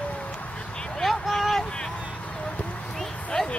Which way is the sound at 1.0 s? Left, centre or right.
Centre.